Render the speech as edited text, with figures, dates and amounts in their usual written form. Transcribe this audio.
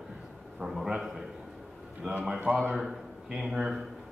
From Rättvik. My father came here.